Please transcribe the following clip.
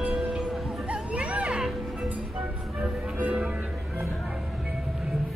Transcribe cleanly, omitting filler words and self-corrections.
Yeah.